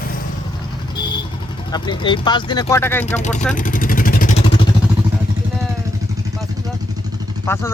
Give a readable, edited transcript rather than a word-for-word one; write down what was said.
আপনি এই 5 দিনে কয় টাকা ইনকাম করছেন? 5 দিনে 5,000। 5,000।